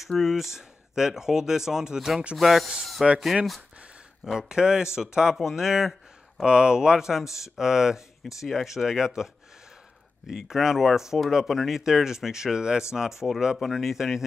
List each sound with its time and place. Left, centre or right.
0.2 s speech: centre
7.2 s speech: left
7.5 s speech: centre